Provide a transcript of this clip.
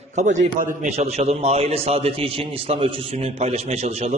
Kabaca ifade etmeye çalışalım. Aile saadeti için İslam ölçüsünü paylaşmaya çalışalım.